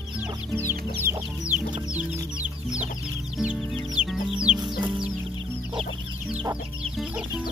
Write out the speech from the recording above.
(no speech)